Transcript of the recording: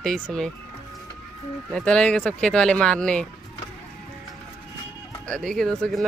इसमें, नहीं तो लगेंगे सब खेत वाले मारने। देखिए दोस्तों कितना।